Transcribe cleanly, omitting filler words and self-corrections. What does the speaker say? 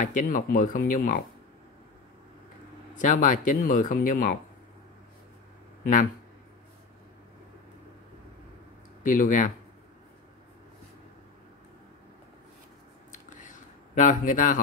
9 1 10 0 như 1. 6 3 9 10 0 như 1. 5 kg. Rồi người ta hỏi.